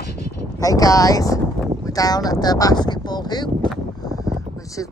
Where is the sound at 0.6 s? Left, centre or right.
Centre.